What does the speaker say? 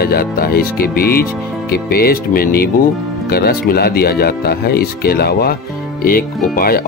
जाता है। इसके बीज के पेस्ट में नींबू का रस मिला दिया जाता है। इसके अलावा एक उपाय।